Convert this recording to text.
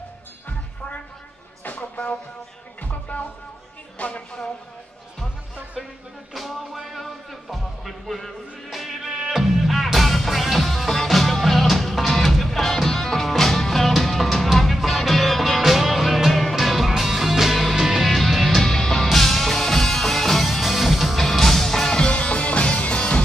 I had a friend, he took a belt, he took a belt, he hung himself in the doorway of the apartment where he lived. I had a friend, he took a belt, he took a belt, he hung himself in the doorway of the apartment where he lived.